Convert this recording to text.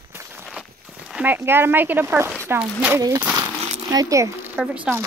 Gotta make it a perfect stone. There it is. Right there. Perfect stone.